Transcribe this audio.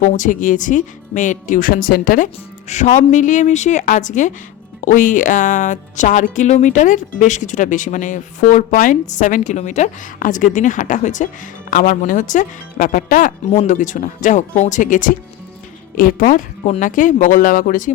পৌঁছে গিয়েছি মেয়ের টিউশন সেন্টারে। সব মিলিয়ে মিশিয়ে আজকে ওই 4 কিলোমিটারের বেশ কিছুটা বেশি, মানে 4.7 কিলোমিটার আজকের দিনে হাঁটা হয়েছে। আমার মনে হচ্ছে ব্যাপারটা মন্দ কিছু না। যাই হোক, পৌঁছে গেছি। এরপর কন্যাকে বগল দাওয়া করেছি।